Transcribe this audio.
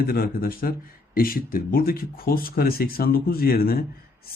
Nedir arkadaşlar? Eşittir. Buradaki cos kare 89 yerine